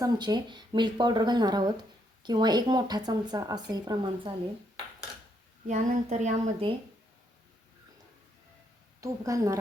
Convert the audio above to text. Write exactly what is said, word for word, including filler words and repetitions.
चमचे milk powder घालणार आहोत किंवा एक मोठा चमचा असंही प्रमाण चालेल. यानंतर यामध्ये तूप घालणार.